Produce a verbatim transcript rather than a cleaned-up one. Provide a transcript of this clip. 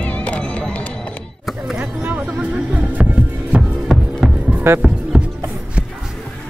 Pep.